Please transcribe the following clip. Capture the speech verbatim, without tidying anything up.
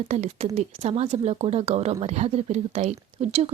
ఇస్తుంది. సమాజంలో కూడా గౌరవ మర్యాదలు పెరుగుతాయి. ఉద్యోగ.